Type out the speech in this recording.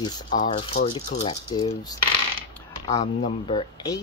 These are for the collectives. Number 8.